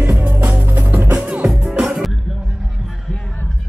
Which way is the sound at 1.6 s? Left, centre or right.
Centre.